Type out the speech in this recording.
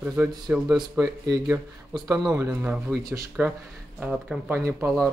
Производитель ЛДСП Эгер. Установлена вытяжка от компании Polar.